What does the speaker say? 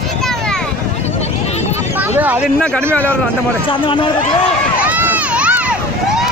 அது இன்னும் கடுமையாக விளையாடுறோம் அந்த மாதிரி. அந்த மாதிரி.